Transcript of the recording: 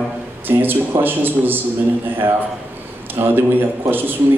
To answer questions was a minute and a half. Then we have questions from the